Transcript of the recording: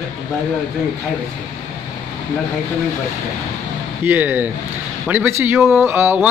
बाहिर चाहिँ खाएपछि नखाइकनै बसिरहेको। ए, भनेपछि यो।